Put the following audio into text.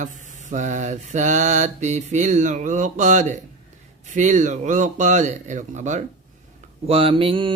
নাফাসাতি feel উকাদ, feel উকাদ, এরকম। আবার ওয়া মিন।